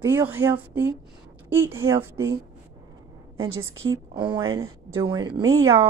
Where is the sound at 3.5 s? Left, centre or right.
Right.